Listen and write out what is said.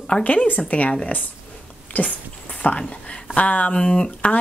are getting something out of this. Just fun. I